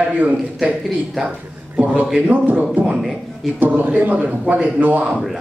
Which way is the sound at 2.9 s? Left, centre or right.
Centre.